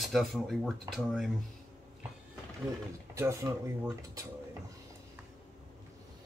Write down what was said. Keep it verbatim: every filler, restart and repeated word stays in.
It's definitely worth the time. It is definitely worth the time.